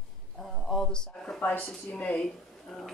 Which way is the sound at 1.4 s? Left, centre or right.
Centre.